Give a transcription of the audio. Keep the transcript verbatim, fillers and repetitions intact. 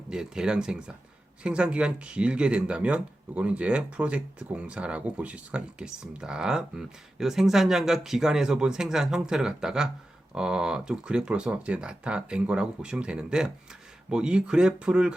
이제 대량 생산. 생산 기간 길게 된다면 이거는 이제 프로젝트 공사라고 보실 수가 있겠습니다. 음, 그래서 생산량과 기간에서 본 생산 형태를 갖다가 어, 좀 그래프로서 이제 나타낸 거라고 보시면 되는데, 뭐 이 그래프를.